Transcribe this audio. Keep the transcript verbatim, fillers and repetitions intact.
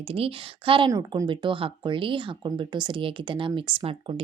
ಖಾರ ನೋಡ್ಕೊಂಡ್ಬಿಟ್ಟು ಹಾಕ್ಕೊಳ್ಳಿ. ಹಾಕ್ಕೊಂಡ್ಬಿಟ್ಟು ಸರಿಯಾಗಿ ಇದನ್ನು ಮಿಕ್ಸ್ ಮಾಡ್ಕೊಂಡು.